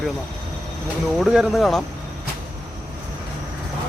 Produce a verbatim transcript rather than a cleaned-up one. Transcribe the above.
നമുക്ക് ലോഡ് കയറുന്നത് കാണാം.